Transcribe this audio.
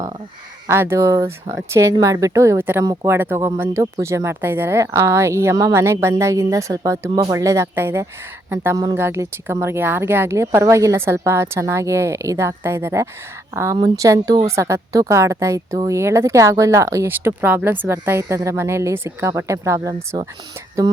ಅದು ಚೇಂಜ್ ಮಾಡಿಬಿಟ್ಟು ಈ ಥರ ಮುಖವಾಡ ತೊಗೊಂಬಂದು ಪೂಜೆ ಮಾಡ್ತಾಯಿದ್ದಾರೆ. ಈ ಅಮ್ಮ ಮನೆಗೆ ಬಂದಾಗಿಂದ ಸ್ವಲ್ಪ ತುಂಬ ಒಳ್ಳೇದಾಗ್ತಾಯಿದೆ. ನನ್ನ ತಮ್ಮನಿಗಾಗಲಿ, ಚಿಕ್ಕಮ್ಮರಿಗೆ, ಯಾರಿಗೇ ಆಗಲಿ ಪರವಾಗಿಲ್ಲ, ಸ್ವಲ್ಪ ಚೆನ್ನಾಗೇ ಇದಾಗ್ತಾಯಿದ್ದಾರೆ. ಮುಂಚೆ ಅಂತೂ ಸಖತ್ತು ಕಾಡ್ತಾಯಿತ್ತು, ಹೇಳೋದಕ್ಕೆ ಆಗೋಲ್ಲ ಎಷ್ಟು ಪ್ರಾಬ್ಲಮ್ಸ್ ಬರ್ತಾಯಿತ್ತಂದರೆ ಮನೆಯಲ್ಲಿ ಸಿಕ್ಕಾಪಟ್ಟೆ ಪ್ರಾಬ್ಲಮ್ಸು ತುಂಬ.